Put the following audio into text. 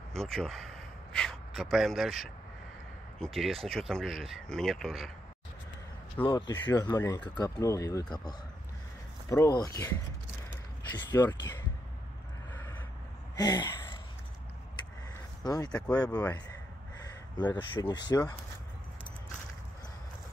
Ну что, копаем дальше. Интересно, что там лежит. Мне тоже. Ну вот еще маленько копнул и выкопал. Проволоки, шестерки. Ну и такое бывает. Но это еще не все.